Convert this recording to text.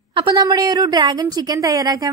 അപ്പോൾ നമ്മുടെ ഒരു ഡ്രാഗൺ ചിക്കൻ തയ്യാറാക്കാൻ